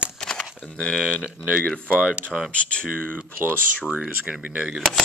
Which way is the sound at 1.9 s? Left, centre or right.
Right.